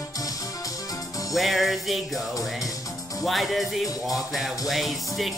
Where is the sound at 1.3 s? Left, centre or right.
Centre.